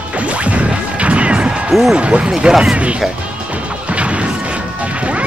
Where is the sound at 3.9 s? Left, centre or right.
Right.